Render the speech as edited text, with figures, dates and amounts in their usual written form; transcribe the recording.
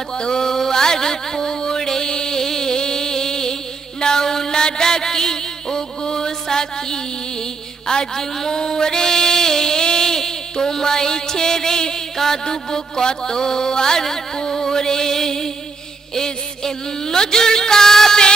কত আর পড়ে। নাও না ডাকি ও গো সাখী আজ মোরে, তোমায় ছেড়ে কাঁদব কত আর পড়ে। এস.এম. নজরুল কাবে।